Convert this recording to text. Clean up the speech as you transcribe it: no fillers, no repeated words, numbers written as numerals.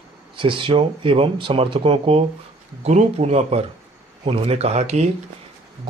शिष्यों एवं समर्थकों को गुरु पूर्णिमा पर उन्होंने कहा कि।